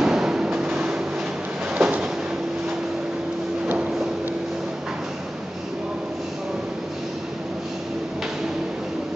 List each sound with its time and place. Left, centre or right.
0.0 s vehicle: centre
1.7 s train: centre